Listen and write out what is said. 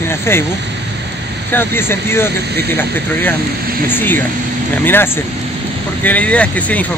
De Facebook, ya no tiene sentido de que las petroleras me sigan, me amenacen, porque la idea es que sea información.